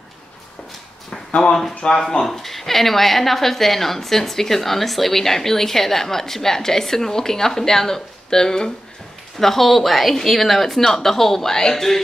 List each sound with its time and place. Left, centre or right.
1.3 s speech: left
2.2 s a woman's voice: centre
9.4 s a woman's voice: centre